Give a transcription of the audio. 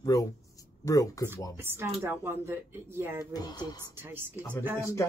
Real, real good one. A standout one that, yeah, really did taste good. I mean, it's